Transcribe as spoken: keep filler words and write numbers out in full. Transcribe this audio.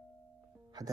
还带。